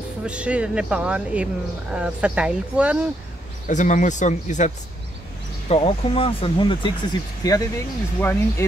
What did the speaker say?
Verschiedene Bauern eben verteilt worden. Also man muss sagen, ihr seid da angekommen, sind 176 Pferdewegen, das waren in